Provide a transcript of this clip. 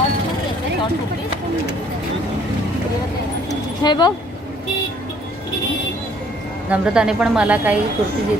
हे बघ. नम्रताने पण मला काही कुर्ती.